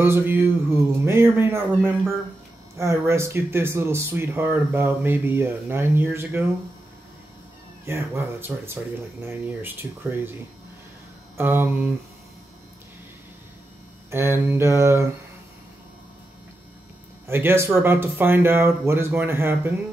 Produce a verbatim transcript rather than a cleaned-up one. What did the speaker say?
Those of you who may or may not remember, I rescued this little sweetheart about maybe uh, nine years ago. Yeah, wow, that's right. It's already been like nine years. Too crazy. Um, and uh, I guess we're about to find out what is going to happen.